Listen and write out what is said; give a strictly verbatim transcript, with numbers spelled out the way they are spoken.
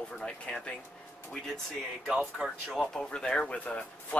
Overnight camping. We did see a golf cart show up over there with a flag.